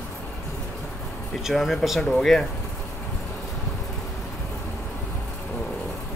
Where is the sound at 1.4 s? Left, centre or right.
Centre.